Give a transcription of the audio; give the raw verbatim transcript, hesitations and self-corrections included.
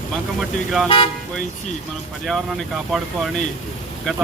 బంకమట్టి విగ్రహాలను ఉపయోగించి మనం పర్యావరణాన్ని కాపాడుకోవాలని గత.